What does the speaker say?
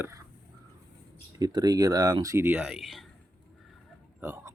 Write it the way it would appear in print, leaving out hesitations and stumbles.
I-trigger ang CDI. Oh.